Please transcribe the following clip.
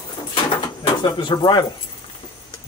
Next up is her bridle.